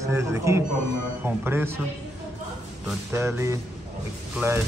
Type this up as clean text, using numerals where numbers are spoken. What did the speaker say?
Esses aqui, com preço, tortelli, eclair.